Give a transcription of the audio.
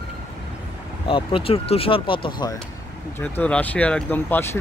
প্রচুর তুষারপাত হয়, যেহেতু রাশিয়ার একদম পাশে।